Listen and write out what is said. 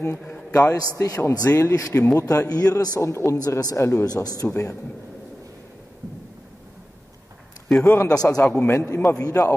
Geistig und seelisch die Mutter ihres und unseres Erlösers zu werden. Wir hören das als Argument immer wieder, auch.